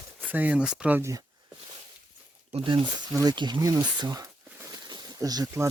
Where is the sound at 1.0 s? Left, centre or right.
Right.